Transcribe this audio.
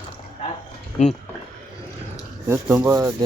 ಇದು ತುಂಬ.